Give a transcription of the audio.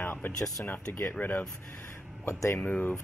Out, but just enough to get rid of what they moved.